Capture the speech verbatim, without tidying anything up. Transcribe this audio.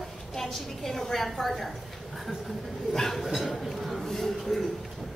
and she became a brand partner.